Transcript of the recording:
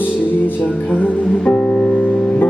시작하는.